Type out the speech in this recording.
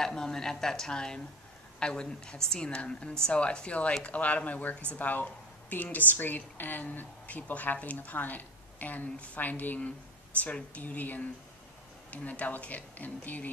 That moment at that time, I wouldn't have seen them. And so I feel like a lot of my work is about being discreet and people happening upon it and finding sort of beauty in the delicate and beauty.